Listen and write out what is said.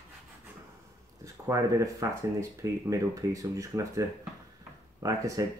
There's quite a bit of fat in this middle piece, so we're just going to have to, like I said,